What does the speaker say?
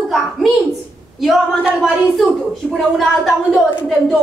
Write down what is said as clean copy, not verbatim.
Luca. Minți! Eu amanta lui Marin Surdu și până una alta amândouă suntem două.